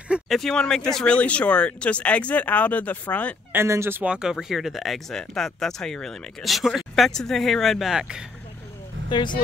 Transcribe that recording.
If you want to make this really short, just exit out of the front and then just walk over here to the exit. That's how you really make it short. Back to the hayride back. There's